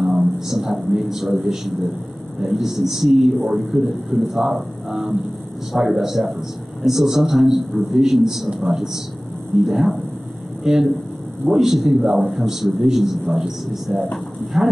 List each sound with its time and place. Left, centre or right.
0.0 s a man's voice: centre